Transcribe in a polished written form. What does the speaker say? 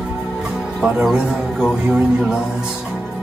But I'd rather go hearing your lies.